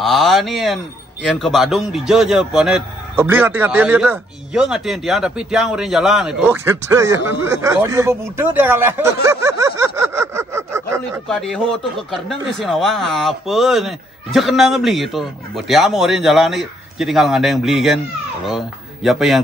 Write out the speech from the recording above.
Ah, ini yén ke Badung dija aja ponet. Oh, beli ngati-ngatiin dia tuh. Iya, ngatiin tiang, tapi tiang orang jalan itu. Oh, gitu ya. Oh, dia bebuta dia kalau. Kalau di Tukad Eho tuh ke Kerneng nih sing nawang apa nih. Ja kenang beli gitu. Buat tiang mau orang jalan nih, ci tinggal ngandeng beli kan. Kalau ya apa yang